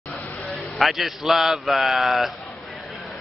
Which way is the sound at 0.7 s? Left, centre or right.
Centre.